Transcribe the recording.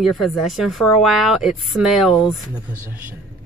Your possession for a while, it smells. In the possession.